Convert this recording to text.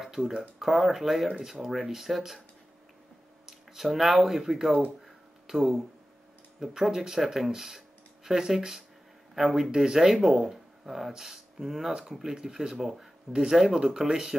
To the car layer, it's already set. So now if we go to the project settings, physics, and we disable, it's not completely visible, disable the